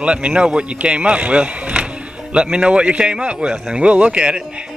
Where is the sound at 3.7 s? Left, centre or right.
Right.